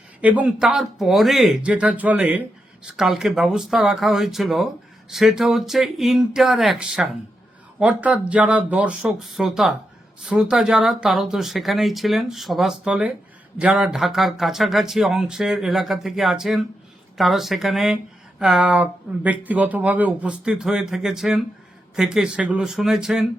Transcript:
এবং তারপরে যেটা চলে, কালকে ব্যবস্থা রাখা হয়েছিল, সেটা হচ্ছে ইন্টারঅ্যাকশন। অর্থাৎ যারা দর্শক শ্রোতা যারা, তারা তো সেখানেই ছিলেন সভাস্থলে। যারা ঢাকার কাছাকাছি অংশের এলাকা থেকে আছেন তারা সেখানে ব্যক্তিগতভাবে উপস্থিত হয়ে থেকেছেন, থেকে সেগুলো শুনেছেন।